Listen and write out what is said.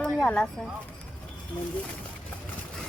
झाला असं. म्हणजे?